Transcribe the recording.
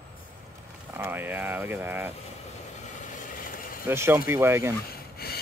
Oh yeah, look at that. The Shumpy wagon.